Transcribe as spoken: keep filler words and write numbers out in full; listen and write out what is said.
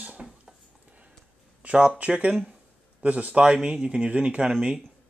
Chopped chicken. This is thigh meat. You can use any kind of meat.